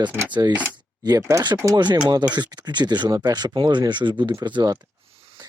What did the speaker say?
Це є перше положення, можна там щось підключити, що на перше положення щось буде працювати.